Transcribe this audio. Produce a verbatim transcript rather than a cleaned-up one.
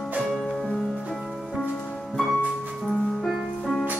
(no speech)